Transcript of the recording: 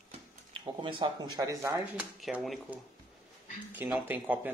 Vou começar com o Charizard, que é o único que não tem cópia.